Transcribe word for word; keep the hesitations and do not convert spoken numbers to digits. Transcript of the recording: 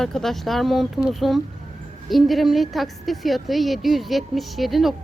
Arkadaşlar, montumuzun indirimli taksitli fiyatı yedi yüz yetmiş yedi.